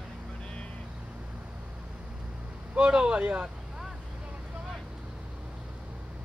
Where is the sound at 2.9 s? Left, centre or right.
Right.